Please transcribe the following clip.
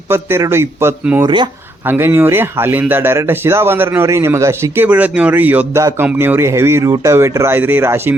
22 23 ರೀ. ಹಂಗೆ ನೀವು ರೀ ಅಲ್ಲಿಂದ ಡೈರೆಕ್ಟ್ ಸೀದಾ ಬಂದ್ರೆ ನೋಡ್ರಿ, ನಿಮಗೆ ಸಿಕ್ಕೇ ಬೀಳತ್ ನೋಡ್ರಿ. ಯೋಧ ಕಂಪ್ನಿಯವ್ರಿ ಹೆವಿ ರೂಟಾವೇಟರ್ ಆಯ್ತ್ರಿ, ರಾಶಿ.